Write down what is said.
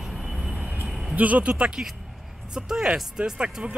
Dużo tu takich... Co to jest? To jest tak, to wygląda.